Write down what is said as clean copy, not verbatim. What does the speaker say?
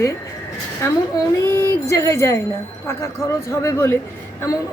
এমন অনেক জায়গায় যায় না, টাকা খরচ হবে বলে এমন।